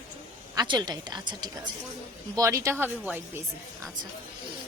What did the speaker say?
আঁচলটা এটা, আচ্ছা ঠিক আছে। বডিটা হবে হোয়াইট বেজি। আচ্ছা।